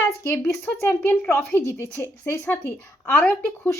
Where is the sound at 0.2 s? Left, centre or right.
Left.